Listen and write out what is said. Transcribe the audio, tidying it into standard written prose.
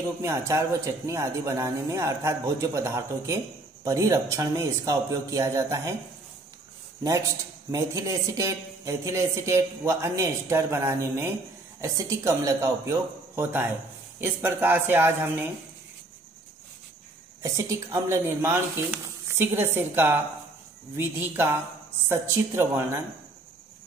रूप में अचार व चटनी आदि बनाने में अर्थात भोज्य पदार्थों के परिरक्षण में इसका उपयोग किया जाता है। Next, methyl acetate, ethyl acetate व अन्य एस्टर बनाने में एसिटिक अम्ल का उपयोग होता है। इस प्रकार से आज हमने एसिटिक अम्ल निर्माण की शीघ्र सिरका विधि का सचित्र वर्णन।